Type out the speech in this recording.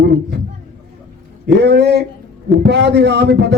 ఏమని ఉపాధి హామీ పథకం.